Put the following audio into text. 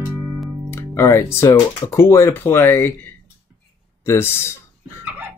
Alright, so a cool way to play this.